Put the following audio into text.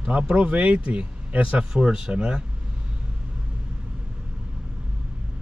Então aproveite essa força, né?